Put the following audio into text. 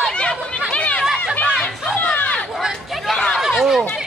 Oh.